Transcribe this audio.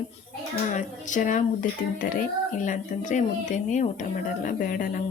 ಚೆನ್ನಾಗಿ ಮುದ್ದೆ ತಿಂತಾರೆ, ಇಲ್ಲ ಅಂತಂದರೆ ಮುದ್ದೆನೇ ಊಟ ಮಾಡಲ್ಲ, ಬೇಡ ನಂಗೆ.